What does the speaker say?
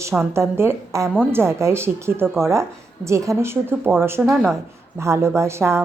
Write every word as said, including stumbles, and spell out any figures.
সন্তানদের এমন জায়গায় শিক্ষিত করা যেখানে শুধু পড়াশোনা নয়, ভালোবাসা।